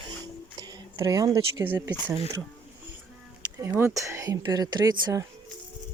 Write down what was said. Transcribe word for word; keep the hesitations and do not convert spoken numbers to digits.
Трояндочки з Епіцентру. І от імператриця.